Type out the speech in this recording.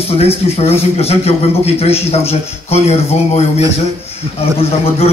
Studenckim śpiewającym piosenkę o głębokiej treści, tam, że konie rwą moją miedzę, albo że tam odbiorą.